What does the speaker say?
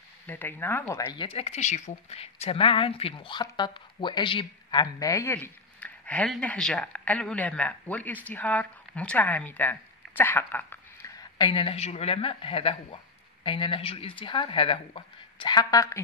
لدينا وضعية أكتشف. تمعن في المخطط وأجب عما يلي. هل نهج العلماء والازدهار متعامدان؟ تحقق. أين نهج العلماء؟ هذا هو. أين نهج الازدهار؟ هذا هو. تحقق.